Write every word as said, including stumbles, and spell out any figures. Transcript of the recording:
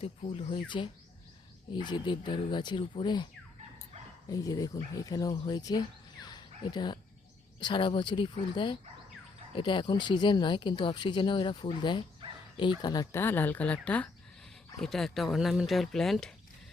ফুল হয়েছে এই যে দেবদারু গাছের উপরে, এই যে দেখুন এখানেও হয়েছে। এটা সারা বছরই ফুল দেয়। এটা এখন সিজন নয়, কিন্তু অফ সিজনেও এরা ফুল দেয়। এই কালারটা, লাল কালারটা, এটা একটা অর্নামেন্টাল প্ল্যান্ট।